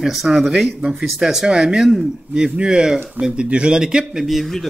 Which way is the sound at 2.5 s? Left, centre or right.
Centre.